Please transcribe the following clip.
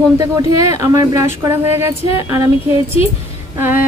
ঘুম থেকে উঠে আমার ব্রাশ করা হয়ে গেছে, আর আমি খেয়েছি।